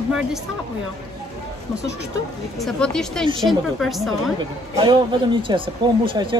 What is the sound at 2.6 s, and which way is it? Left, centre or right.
Speech, centre.